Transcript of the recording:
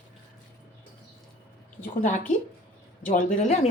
কিছুক্ষণ রাখি, জল বেরোলে আমি।